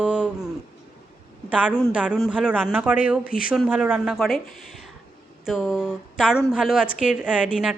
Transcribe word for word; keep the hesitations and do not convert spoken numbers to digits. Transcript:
দারুণ দারুণ ভালো রান্না করে ও, ভীষণ ভালো রান্না করে। তো দারুণ ভালো আজকের ডিনার।